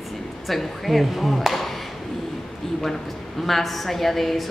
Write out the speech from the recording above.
Soy mujer, ¿no? Y bueno, pues más allá de eso,